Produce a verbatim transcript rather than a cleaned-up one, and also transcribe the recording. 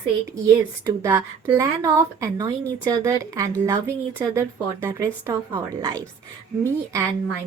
Said yes to the plan of annoying each other and loving each other for the rest of our lives. Me and my.